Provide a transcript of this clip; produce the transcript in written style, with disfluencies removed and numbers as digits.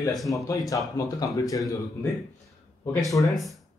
Lesson మొత్తం, ఈ chapter మొత్తం కంప్లీట్ చేయడం జరుగుతుంది. Okay students.